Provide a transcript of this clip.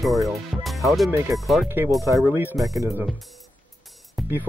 Tutorial, how to make a Clark cable tie release mechanism. Before